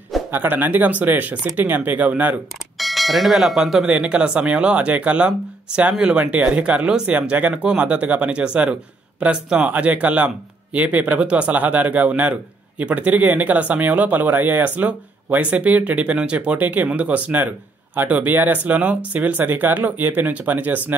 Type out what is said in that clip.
అక్కడ నందిగం సురేష్ సిట్టింగ్ ఎంపీగా ఉన్నారు. 2019 ఎన్నికల సమయంలో అజయ్ కల్లం, శామ్యూల్ వంటి అధికారులు సీఎం జగన్కు మద్దతుగా పనిచేశారు. ప్రస్తుతం అజయ్ కల్లం ఏపీ ప్రభుత్వ సలహాదారుగా ఉన్నారు. ఇప్పుడు తిరిగి ఎన్నికల సమయంలో పలువురు ఐఏఎస్లు వైసీపీ, టీడీపీ నుంచి పోటీకి ముందుకు వస్తున్నారు. అటు బీఆర్ఎస్లోనూ సివిల్స్ అధికారులు ఏపీ నుంచి పనిచేస్తున్నారు.